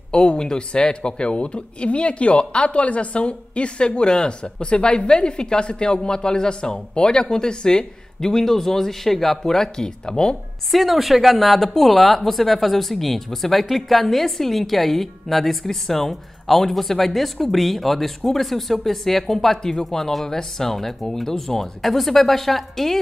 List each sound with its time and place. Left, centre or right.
0.1 s speech: left
8.3 s speech: centre
10.7 s speech: centre